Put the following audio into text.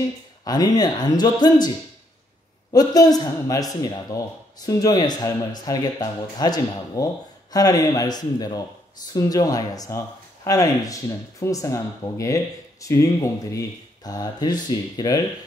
아니면 안 좋든지 어떤 말씀이라도 순종의 삶을 살겠다고 다짐하고 하나님의 말씀대로 순종하여서 하나님이 주시는 풍성한 복의 주인공들이 다 될 수 있기를.